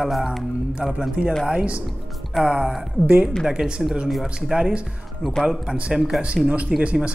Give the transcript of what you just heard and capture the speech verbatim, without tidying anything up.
La, de la plantilla d'A I S eh, ve d'aquells centres universitaris, el qual pensem que si no estiguéssim.